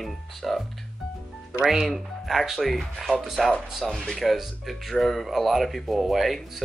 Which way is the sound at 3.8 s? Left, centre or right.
Centre.